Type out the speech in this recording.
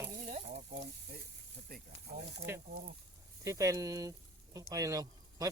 อ๋อกงเฮ้ยพลาสติกเหรอ กงกงกง ที่เป็นอะไรนะไม้